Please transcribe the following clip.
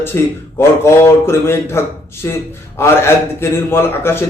যাচ্ছে, কড়কড় করে মেঘ ঢাকছে, আর একদিকে নির্মল আকাশে।